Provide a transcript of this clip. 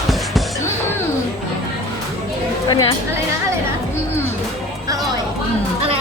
เป็นไง อะไรนะอะไรนะ อร่อย อะไร